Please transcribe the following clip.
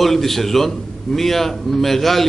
Όλη τη σεζόν μία μεγάλη